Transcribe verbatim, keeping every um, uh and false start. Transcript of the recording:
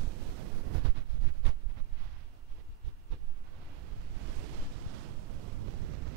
(no speech)